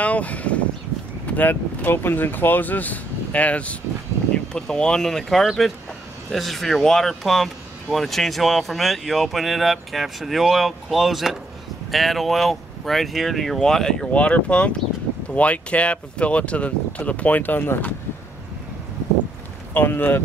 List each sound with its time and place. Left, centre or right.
0.0 s speech: left
19.7 s speech: left